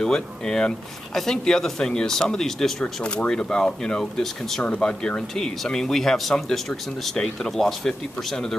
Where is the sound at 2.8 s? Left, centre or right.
Centre.